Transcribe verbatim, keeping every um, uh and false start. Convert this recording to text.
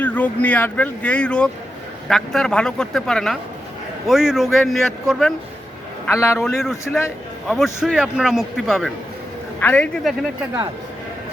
রোগ নিয়ে আসবেন, যেই রোগ ডাক্তার ভালো করতে পারে না, ওই রোগের নিয়ত করবেন, আল্লাহর অলির উসিলায় অবশ্যই আপনারা মুক্তি পাবেন। আর এই যে দেখেন একটা গাছ।